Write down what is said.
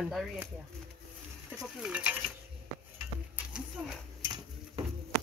The rake here. Take up the rake.